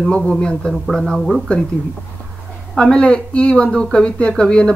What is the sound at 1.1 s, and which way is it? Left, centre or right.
Speech, centre.